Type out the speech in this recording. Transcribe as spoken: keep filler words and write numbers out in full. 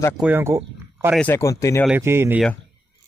Kuin jonkun pari sekuntia, niin oli kiinni jo.